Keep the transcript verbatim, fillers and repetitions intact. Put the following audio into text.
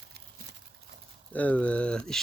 Evet.